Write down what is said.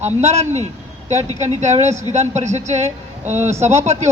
आमदारांनी त्या ठिकाणी त्यावेळेस विधान परिषदेचे सभापती.